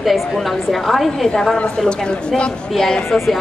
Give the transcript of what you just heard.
Yhteiskunnallisia aiheita ja varmasti lukenut lehtiä ja sosiaali.